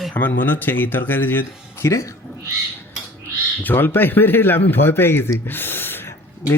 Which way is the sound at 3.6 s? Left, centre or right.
Left.